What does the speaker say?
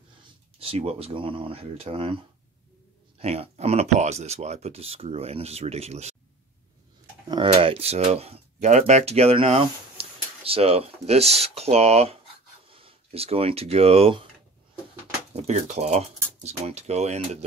See what was going on ahead of time. Hang on, I'm going to pause this while I put the screw in. This is ridiculous. All right, so got it back together now. So this claw is going to go, the bigger claw is going to go into the